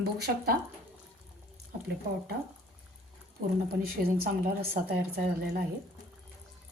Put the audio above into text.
बघू शकता, आपले पावटा पूर्णपणे शिजून चांगला रस्सा तयार झालेला आहे.